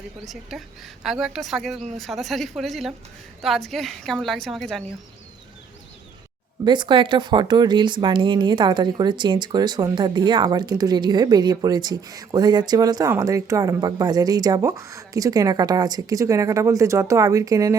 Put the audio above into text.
শাড়ি পরেছি একটা, আগেও একটা সাদা শাড়ি পরেছিলাম, তো আজকে কেমন লাগছে আমাকে জানিও। বেশ কয়েকটা ফটো রিলস বানিয়ে নিয়ে তাড়াতাড়ি করে চেঞ্জ করে সন্ধ্যা দিয়ে আবার কিন্তু রেডি হয়ে বেরিয়ে পড়েছি। কোথায় যাচ্ছি বলো তো? আমাদের একটু আরামবাগ বাজারেই যাব, কিছু কেনাকাটা আছে। কিছু কেনাকাটা বলতে যত আবির কিনে।